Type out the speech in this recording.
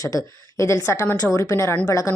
இதில் சட்டமன்ற உறுப்பினர் அன்பழகன்.